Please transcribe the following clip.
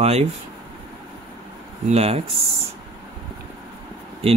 5 lakhs.